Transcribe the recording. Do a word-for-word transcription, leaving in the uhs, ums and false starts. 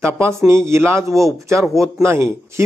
तपासणी, इलाज व उपचार होत नाही. ही.